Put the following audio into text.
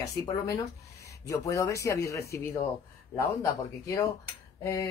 Así por lo menos yo puedo ver si habéis recibido la onda, porque quiero.